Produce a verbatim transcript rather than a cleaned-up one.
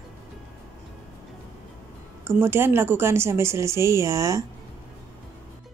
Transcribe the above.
Kemudian lakukan sampai selesai ya.